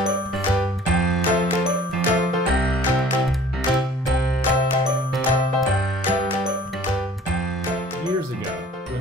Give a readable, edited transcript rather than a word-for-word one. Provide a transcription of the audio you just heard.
Years ago, when